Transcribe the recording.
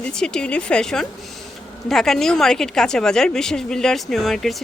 দিচ্ছি tulip fashion, Dhaka new market, কাঁচা বাজার, বিশ্বাস builders, new market.